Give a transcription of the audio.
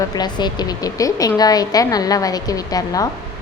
கருவேப்பிலை சேர்த்து விட்டுட்டு வெங்காயத்தை நல்லா வதக்கி விட்டுடலாம்.